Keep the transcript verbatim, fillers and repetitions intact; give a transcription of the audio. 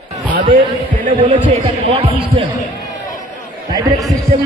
তাদের পেলে বলেছে, এটা quad system, tiebreak system.